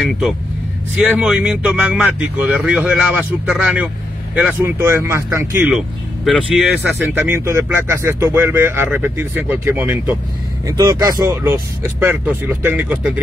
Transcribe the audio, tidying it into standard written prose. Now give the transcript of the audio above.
Si es movimiento magmático de ríos de lava subterráneo, el asunto es más tranquilo, pero si es asentamiento de placas, esto vuelve a repetirse en cualquier momento. En todo caso, los expertos y los técnicos tendrían